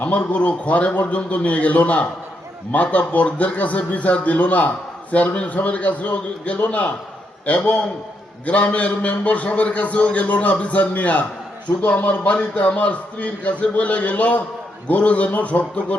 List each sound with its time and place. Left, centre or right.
0.0 s a man's voice: left